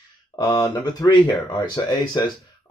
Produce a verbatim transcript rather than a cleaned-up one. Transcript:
Uh, number three here. All right, so A says,